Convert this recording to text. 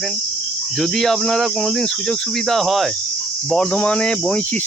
যদি আপনারা কোনোদিন সুযোগ সুবিধা হয় বর্ধমানে বৈঁচি।